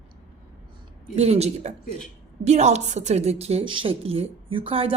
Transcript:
Birinci gibi. Bir. Bir alt satırdaki şekli yukarıdan.